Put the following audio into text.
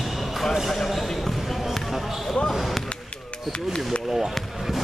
佢照咗元和路啊？